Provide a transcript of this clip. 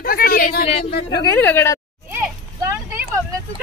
पकड़ी है इसने। रुक, इनका गड़ा। ये जान दे हमने।